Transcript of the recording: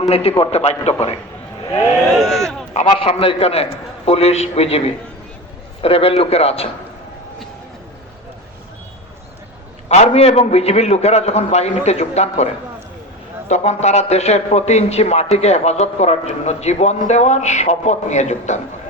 দুর্নীতি করতে বাধ্য করে। আমার সামনে এখানে police, BGB, rebel লোকেরা আছেন। আর্মি এবং বিজিবির লোকেরা যখন বাহিনীতে যোগদান করে, তখন তারা দেশের প্রতি ইঞ্চি মাটিকে হেফাজত করার জন্য জীবন দেওয়ার শপথ নিয়ে যোগদান করে।